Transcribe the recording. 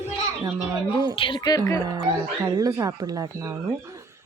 நம்ம வந்து கல் சாப்பிட்லாட்டினாலும்.